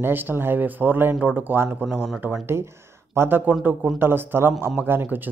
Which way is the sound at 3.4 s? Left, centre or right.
Right.